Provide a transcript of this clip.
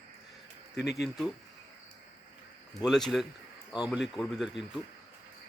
তিনি কিন্তু বলেছিলেন আওয়ামী লীগ কর্মীদের কিন্তু